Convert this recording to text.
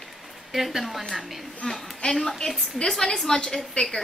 Pinagtanungan namin. And this one is much thicker.